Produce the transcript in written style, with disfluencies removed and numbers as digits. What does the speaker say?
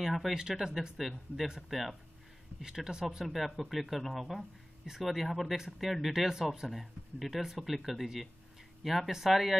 यहाँ पर स्टेटस देख सकते हैं आप, स्टेटस ऑप्शन पे आपको क्लिक करना होगा। इसके बाद यहाँ पर देख सकते हैं डिटेल्स ऑप्शन है, डिटेल्स पर क्लिक कर दीजिए। यहाँ पे सारी।